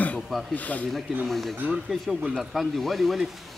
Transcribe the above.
وفاقي کابینه کې نمایندګي ورکړي شي. او ګلداد خان دی ولې؟